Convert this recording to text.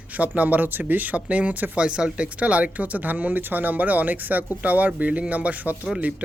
Shop number হচ্ছে 20, shop name হচ্ছে Faisal textile. আরেকটি হচ্ছে ধানমন্ডি 6 নম্বরে অনেক Yakub tower, building number 17, lift.